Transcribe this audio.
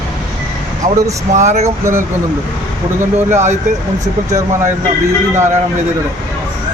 അവിടെ ഒരു സ്മാരകം നിലനിൽക്കുന്നുണ്ട്. കൊടുങ്ങല്ലൂരിലെ ആദ്യത്തെ മുനിസിപ്പൽ ചെയർമാനായിരുന്ന വി നാരായണൻ വൈദ്യരുടെ.